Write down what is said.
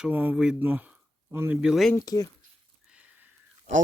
Що вам видно, вони біленькі.